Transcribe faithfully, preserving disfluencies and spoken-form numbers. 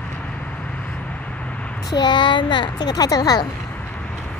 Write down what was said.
天呐，这个太震撼了！